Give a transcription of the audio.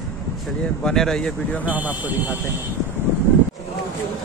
चलिए बने रहिए वीडियो में, हम आपको दिखाते हैं।